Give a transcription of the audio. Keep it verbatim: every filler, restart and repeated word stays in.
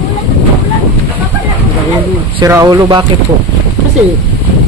Sira ulo. Sira ulo, bakit po? Kasi.